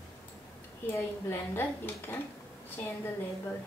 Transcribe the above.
Here in Blender you can change the label.